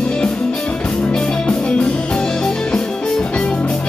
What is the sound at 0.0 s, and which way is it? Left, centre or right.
Music, centre.